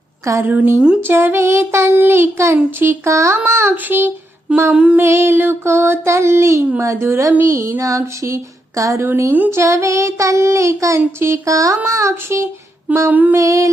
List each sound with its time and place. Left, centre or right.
0.4 s a woman's voice: right
1.0 s child singing: right
3.8 s a woman's voice: right
4.7 s a sound: centre
4.9 s child singing: right
13.1 s a woman's voice: right
13.3 s child singing: right